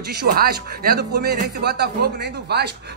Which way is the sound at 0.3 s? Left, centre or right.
Right.